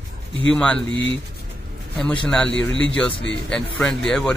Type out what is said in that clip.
Humanly, emotionally, religiously, and friendly. Everybody.